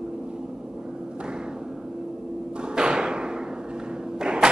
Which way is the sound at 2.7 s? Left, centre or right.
Right.